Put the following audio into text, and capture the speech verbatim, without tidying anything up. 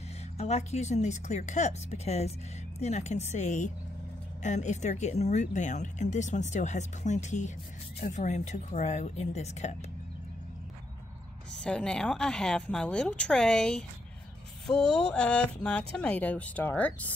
I like using these clear cups because then I can see um, if they're getting root bound, and this one still has plenty of room to grow in this cup. So now I have my little tray full of my tomato starts.